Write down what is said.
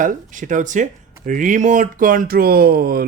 সেটা হচ্ছে remote control.